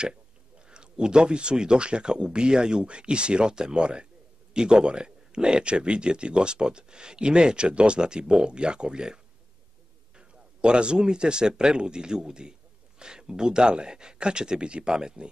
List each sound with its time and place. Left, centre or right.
0.7 s a man's voice: right